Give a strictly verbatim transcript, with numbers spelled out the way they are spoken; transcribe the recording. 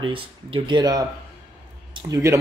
You'll get a, you'll get a.